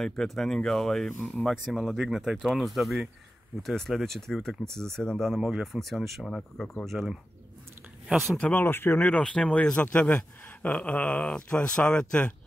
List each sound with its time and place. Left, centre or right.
0.2 s speech: centre
5.3 s speech: centre
8.5 s speech: left
9.2 s speech: centre